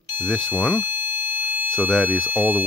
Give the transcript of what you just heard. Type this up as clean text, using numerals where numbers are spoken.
This one. So that is all the